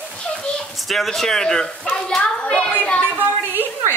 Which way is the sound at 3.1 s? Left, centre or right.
Right.